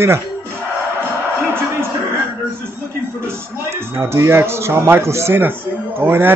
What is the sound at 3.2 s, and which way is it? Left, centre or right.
Speech, right.